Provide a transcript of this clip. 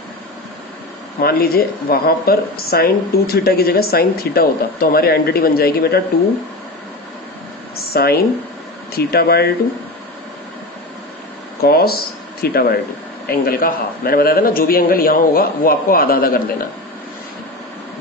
मान लीजिए वहां पर साइन 2 थीटा की जगह साइन थीटा होता तो हमारी आइडेंटिटी बन जाएगी बेटा 2 sine theta by 2 cos theta by 2, angle का हाफ। मैंने बताया था ना जो भी एंगल यहां होगा वो आपको आधा आधा कर देना।